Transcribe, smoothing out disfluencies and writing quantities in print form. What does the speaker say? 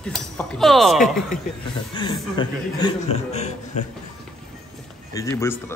Иди быстро.